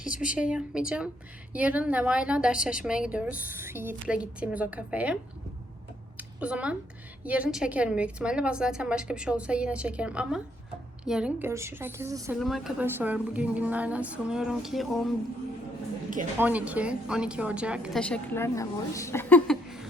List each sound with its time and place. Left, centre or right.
0.3 s a woman's voice: centre
6.1 s a sound: centre
7.3 s a woman's voice: centre
12.4 s a woman's voice: centre
16.4 s a woman's voice: centre